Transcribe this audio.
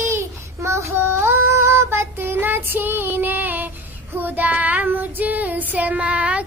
मोहब्बत न छीने खुदा मुझसे माँ।